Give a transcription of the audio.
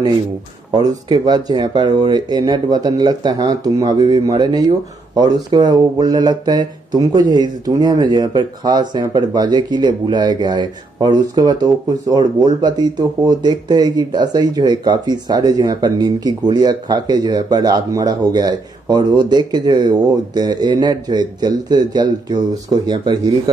नहीं हूँ। और उसके बाद जो यहाँ पर वो एनेट बताने लगता है हाँ तुम अभी भी मरे नहीं हो। और उसके बाद वो बोलने लगता है तुमको जो है इस दुनिया में जो यहाँ पर खास यहाँ पर बाजे के लिए बुलाया गया है। और उसके बाद वो कुछ और बोल पाती तो वो देखते हैं कि ऐसा ही जो है काफी सारे जो यहाँ पर नींद की गोलियां खा के जो है पर आदमरा हो गया है। और वो देख के जो है वो एनेट जो है जल्द से जल्द जो उसको यहाँ पर हील कर।